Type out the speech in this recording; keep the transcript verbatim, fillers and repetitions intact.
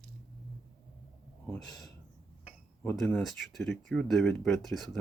Ось. один S чотири Q, дев'ять B тридцять один.